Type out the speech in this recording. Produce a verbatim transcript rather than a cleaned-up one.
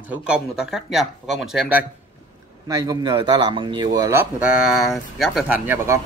Thủ công người ta khắc nha bà con mình xem đây. Nay cũng người ta làm bằng nhiều lớp người ta gắp ra thành nha bà con.